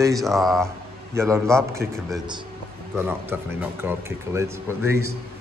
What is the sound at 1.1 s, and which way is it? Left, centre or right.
Speech, centre.